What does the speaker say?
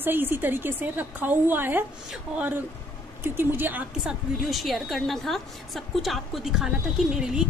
इसी तरीके से रखा हुआ है। और क्योंकि मुझे आपके साथ वीडियो शेयर करना था, सब कुछ आपको दिखाना था कि मेरे लिए।